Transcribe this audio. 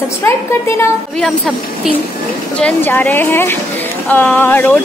Subscribe कर देना। अभी हम सब तीन जन जा रहे हैं रोड।